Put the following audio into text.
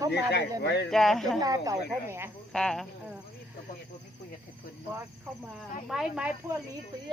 เข้ามาเลย จ้า นาเก่าเขาแหม ค่ะ เออ พอเข้ามาไม้พวกนี้ซื้อ